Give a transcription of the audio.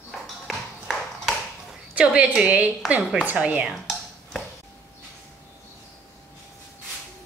搅拌均匀，等会儿调盐。